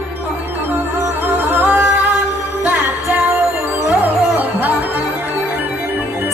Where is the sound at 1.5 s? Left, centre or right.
Right.